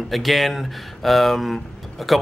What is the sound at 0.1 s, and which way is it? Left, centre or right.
Speech, centre.